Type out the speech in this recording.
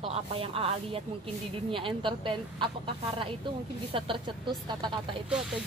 Atau apa yang AA lihat mungkin di dunia entertain, apakah karena itu mungkin bisa tercetus kata-kata itu atau?